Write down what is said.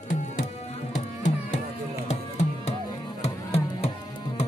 (no speech)